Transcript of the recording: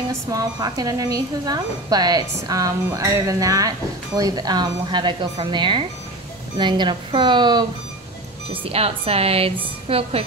A small pocket underneath of them, but other than that, we'll have that go from there. And then I'm gonna probe just the outsides real quick.